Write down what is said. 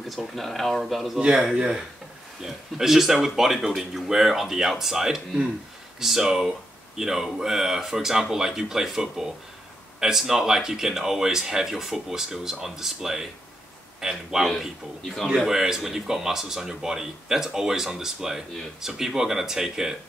Could talk an hour about as well. Yeah. Yeah. It's just that with bodybuilding, you wear it on the outside. So, you know, for example, like you play football. It's not like you can always have your football skills on display and wow people. You can't. Whereas when you've got muscles on your body, that's always on display. Yeah. So people are going to take it.